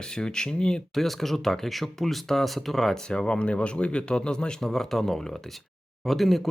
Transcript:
Чи ні, то я скажу так: якщо пульс та сатурація вам не важливі, то однозначно варто оновлюватись. Годиннику.